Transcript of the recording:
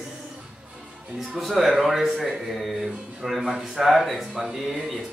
El discurso de error es problematizar, expandir y